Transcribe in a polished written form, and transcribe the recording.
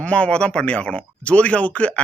அம்மாவா தான் பண்ணி ஆகணும். ஜோதிகாவுக்கு.